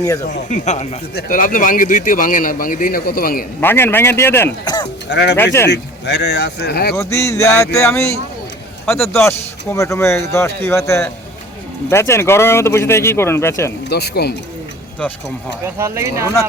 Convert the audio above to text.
তাহলে আপনি ভাঙ্গে দুই থেকে ভাঙেন, আর ভাঙে দেই না, কত ভাঙেন? ভাঙেন, ভেঙে দিয়ে দেন, বেচেন। হ্যাঁ। যদি লেয়াতে আমি হয়তো 10 কমে টমে 10 কি হয়তো। বেচেন, গরমের মধ্যে বসে থেকে কি করুন, বেচেন। 10 কম। 10 কম হয়। না।